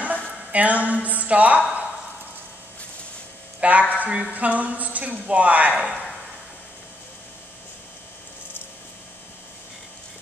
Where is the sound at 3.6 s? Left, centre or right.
Right.